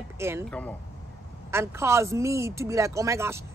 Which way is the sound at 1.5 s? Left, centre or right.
Centre.